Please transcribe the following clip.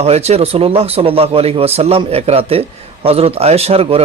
হয়েছে, রাসূলুল্লাহ সাল্লাল্লাহু আলাইহি ওয়াসাল্লাম এক রাতে হযরত আয়েশার ঘরে।